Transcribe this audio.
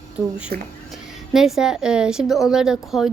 Durmuşum. Neyse şimdi onları da koydum.